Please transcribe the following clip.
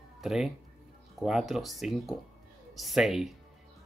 3, 4, 5, 6.